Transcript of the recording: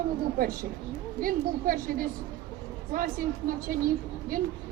Був перший. Він був перший десь в класі навчанні. Він